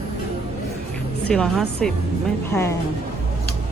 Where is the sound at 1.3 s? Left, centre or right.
Centre.